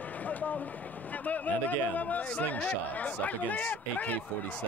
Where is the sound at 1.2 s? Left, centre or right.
Left.